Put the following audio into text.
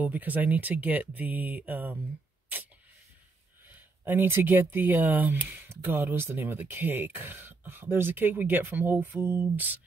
Because I need to get the, God, what's the name of the cake? There's a cake we get from Whole Foods.